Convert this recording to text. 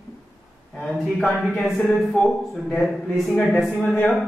And 3 can't be cancelled with 4, so placing a decimal here.